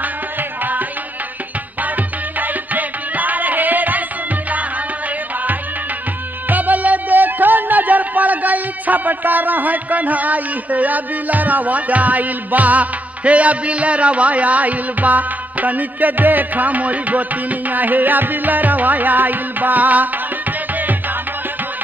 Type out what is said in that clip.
हमारे भाई। बत्ती लईके बिलार हे रे सुनीला हमारे भाई। तबले देखो नजर पड़ गई छपटा रह कन्हाई, हे अबिलरवा आइल बा, हे अबिलरवा आइल बा, तनिके देखा मोरी गोतिनिया, हे अबिलरवा आइल बा। देखा मोर।